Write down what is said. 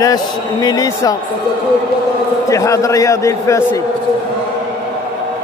علاش ميليسا اتحاد الرياضي الفاسي.